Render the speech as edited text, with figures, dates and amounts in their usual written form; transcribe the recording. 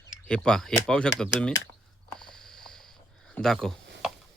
हे पाहू शकता तुम्ही, दाखव.